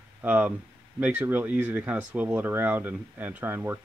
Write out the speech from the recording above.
Makes it real easy to kind of swivel it around and try and work.